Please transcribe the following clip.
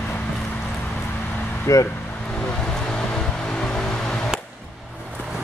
Good.